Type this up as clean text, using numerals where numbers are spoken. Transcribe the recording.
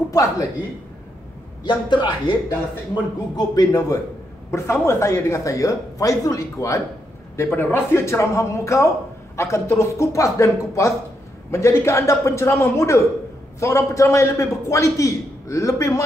Kupas lagi yang terakhir dalam segmen Gugup bin Nervous. Bersama saya dengan saya, Faizul Ikhwan daripada Rahsia Ceramah Memukau akan terus kupas dan kupas menjadikan anda penceramah muda, seorang penceramah yang lebih berkualiti, lebih